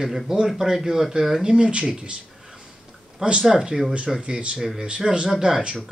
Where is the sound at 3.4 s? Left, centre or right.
Centre.